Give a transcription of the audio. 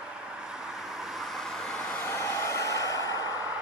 (no speech)